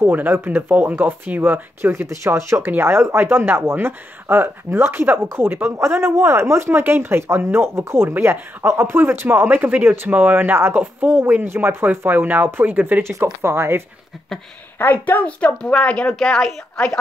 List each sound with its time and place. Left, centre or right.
0.0 s speech: right
2.0 s speech: right
8.1 s speech: right
9.6 s speech: right
13.0 s speech: right
14.8 s a woman's voice: left
16.2 s a woman's voice: centre